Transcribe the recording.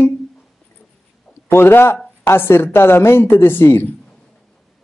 Podrá acertadamente decir.